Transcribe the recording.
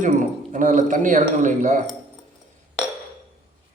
விடணும். ஏன்னா அதில் தண்ணி இறங்கும் இல்லைங்களா.